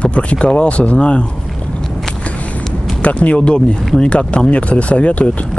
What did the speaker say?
Попрактиковался, знаю, как мне удобнее. Но не как там некоторые советуют.